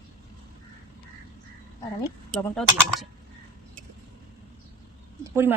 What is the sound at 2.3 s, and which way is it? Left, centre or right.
Speech, centre.